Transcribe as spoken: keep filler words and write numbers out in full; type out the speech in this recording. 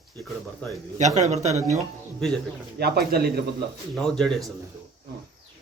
ಈ ಕಡೆ ಬರ್ತಾ ಇದ್ವಿ. ಯಾವ ಕಡೆ ಬರ್ತಾ ಇರೋದು ನೀವು? B J P ಕಡೆ. ಯಾವ ಪಕ್ಷದಲ್ಲಿ ಇದ್ರಿ ಮೊದಲು? ನಾವು J D S ಅಲ್ಲಿ ಇದ್ದೆವು.